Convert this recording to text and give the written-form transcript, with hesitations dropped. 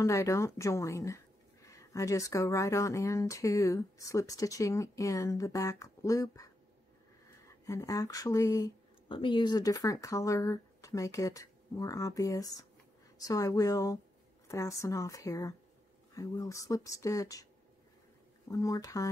I don't join. I just go right on into slip stitching in the back loop. And actually, let me use a different color to make it more obvious. So I will fasten off here. I will slip stitch one more time.